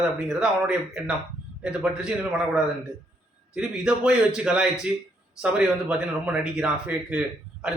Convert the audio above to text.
அப்படிங்கிறது அவனுடைய எண்ணம். நேற்று பட்டுருச்சு, இனிமேல் பண்ணக்கூடாதுன்ட்டு. திருப்பி இதை போய் வச்சு கலாய்ச்சி சபரி வந்து பார்த்தீங்கன்னா ரொம்ப நடிக்கிறான், ஃபேக்கு. அப்படி.